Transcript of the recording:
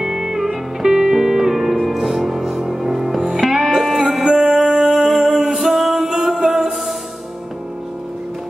But the band's on the bus.